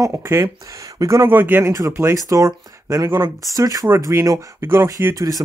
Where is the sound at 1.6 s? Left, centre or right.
Right.